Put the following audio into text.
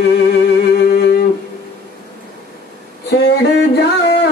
छिड़ जा।